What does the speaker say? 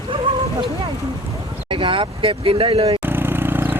ครับ เก็บกินได้เลย